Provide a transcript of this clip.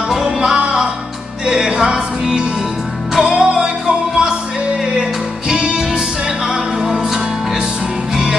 Aroma de jazmín. Hoy como hace 15 años es un día.